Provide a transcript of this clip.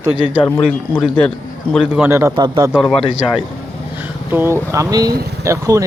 তো যে যার মুরিদগণেরা তার তার দরবারে যায়। তো আমি এখন।